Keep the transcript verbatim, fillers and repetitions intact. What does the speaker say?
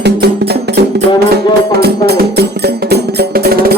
Dhananjay Pansare.